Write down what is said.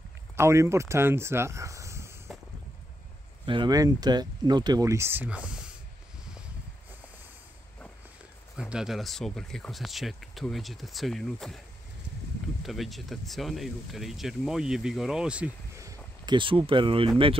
Ha un'importanza veramente notevolissima. Guardate là sopra che cosa c'è, tutta vegetazione inutile, tutta vegetazione inutile, i germogli vigorosi che superano il metro.